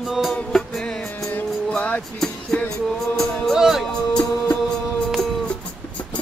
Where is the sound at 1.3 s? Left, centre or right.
Left.